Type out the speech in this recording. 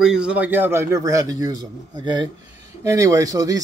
Rings and stuff like that, but I've never had to use them, okay? Anyway, so these